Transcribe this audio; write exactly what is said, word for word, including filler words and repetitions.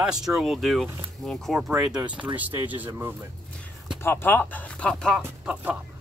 Last drill we'll do, we'll incorporate those three stages of movement. Pop, pop, pop, pop, pop, pop.